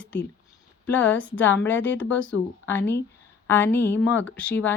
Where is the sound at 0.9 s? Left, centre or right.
Centre.